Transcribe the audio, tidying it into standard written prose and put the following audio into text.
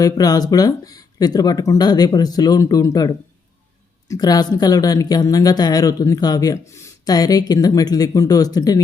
వైపు రాజు కూడా నిద్ర పట్టకుండా అదే పరిస్థితిలో ఉంటూ ఉంటాడు. రాజుని కలవడానికి అందంగా తయారవుతుంది కావ్య. తయారై కిందకు మెట్లు దిక్కుంటూ వస్తుంటే.